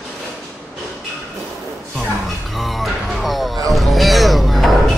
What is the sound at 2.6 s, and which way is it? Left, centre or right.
Music, centre.